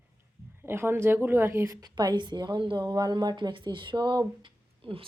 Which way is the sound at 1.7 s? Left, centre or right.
Right.